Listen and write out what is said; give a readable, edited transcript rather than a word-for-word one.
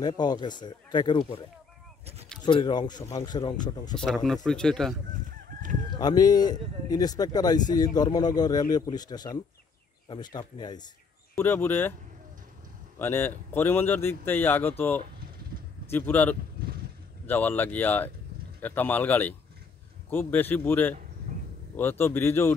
পাওয়া গেছে ট্র্যাকের উপরে শরীরের অংশ, মাংসের অংশ টংশ। স্যার, আপনার পরিচয়টা? আমি ইন্সপেক্টর আইছি, ধর্মনগর railway police station, আমি স্টাফ নিয়ে আইছি। বুরে বুরে মানে করিমগঞ্জের দিক থেকে আগত ত্রিপুরার যাওয়ার লাগিয়া একটা মালগাড়ি খুব বেশি বুরে, ও তো ব্রিজও।